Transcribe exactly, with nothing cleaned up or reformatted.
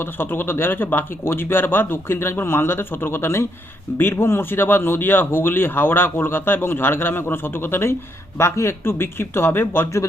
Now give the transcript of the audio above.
সতর্কতা দেওয়া রয়েছে। বাকি কোচবিহার বা দক্ষিণ দিনাজপুর, মালদাতে সতর্কতা নেই। বীরভূম, মুর্শিদাবাদ, নদিয়া, হুগলি, হাওড়া, কলকাতা এবং ঝাড়গ্রামে কোনো সতর্কতা নেই। বাকি একটু বিক্ষিপ্ত হবে বজ্র।